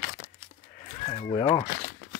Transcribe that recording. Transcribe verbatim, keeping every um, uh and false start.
I will.